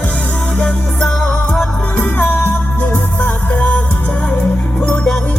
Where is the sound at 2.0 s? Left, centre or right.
Left.